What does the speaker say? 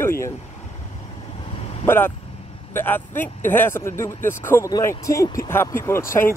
But I think it has something to do with this COVID-19, how people are changing.